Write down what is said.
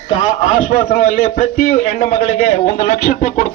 ಆಶ್ವಾಸನದಲ್ಲಿ ಪ್ರತಿ ಹೆಣ್ಣು ಮಗಳಿಗೆ 1 ಲಕ್ಷ ರೂಪಾಯಿ ಕೊಡ್ತೀವಿ.